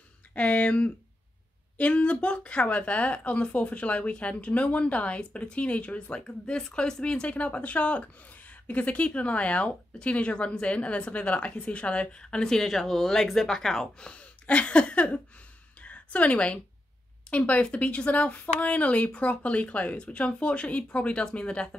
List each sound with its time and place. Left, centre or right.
0.3 s speech: left; by 14.0 s centre
14.0 s a sound: left
17.3 s speech: left